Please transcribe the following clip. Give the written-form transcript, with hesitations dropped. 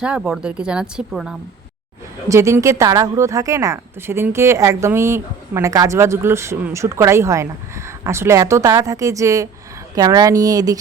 আর বড়দেরকে জানাচ্ছি প্রণাম। যেদিনকে তাড়াহুড়ো থাকে না, তো সেদিনকে একদমই মানে কাজবাজগুলো শ্যুট করাই হয় না। আসলে এত তাড়া থাকে যে ক্যামেরা নিয়ে এদিক।